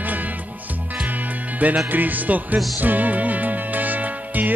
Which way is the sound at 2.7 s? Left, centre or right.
Right.